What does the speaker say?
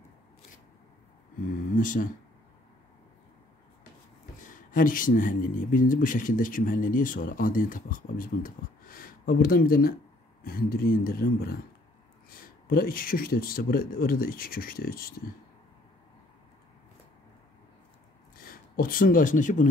Nəsə. Hər ikisini həll eləyək. Birinci bu şəkildə kim həll eləyir, sonra AD-ni tapaq. Bax, biz bunu tapaq. Bax, buradan bir dənə hündürlük endirirəm bura. Bura 2 kökdə 3-dür, bura da 2 kökdə 3-dür. 30-un qarşısındakı bunu.